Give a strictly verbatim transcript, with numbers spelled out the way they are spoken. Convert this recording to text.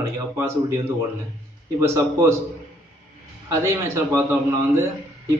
நினைக்கும். பாசிபிலிட்டி வந்து ஒன்று. இப்போ சப்போஸ் அதே மேட்ச்சில் பார்த்தோம் அப்படின்னா வந்து.